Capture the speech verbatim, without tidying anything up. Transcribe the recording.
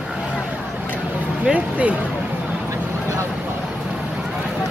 Milk tea.